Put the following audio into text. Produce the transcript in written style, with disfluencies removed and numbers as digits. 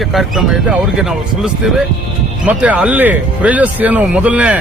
ಕಾರ್ಯಕ್ರಮ ಇದೆ, ಅವರಿಗೆ ನಾವು ಸಲ್ಲಿಸ್ತೇವೆ. ಮತ್ತೆ ಅಲ್ಲಿ ಪ್ರೈಸಸ್ ಏನು ಮೊದಲನೇ.